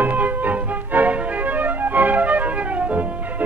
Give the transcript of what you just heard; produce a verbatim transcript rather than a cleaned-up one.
(no speech)